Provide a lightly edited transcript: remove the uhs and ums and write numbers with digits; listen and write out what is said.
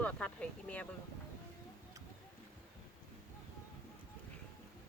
รทัศน์ให้อีแม่เบิ่ง